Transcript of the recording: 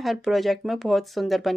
हर project में बहुत सुंदर बनी।